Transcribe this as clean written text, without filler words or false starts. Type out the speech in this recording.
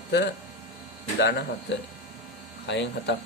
ධන 7. 6න් 7ක්.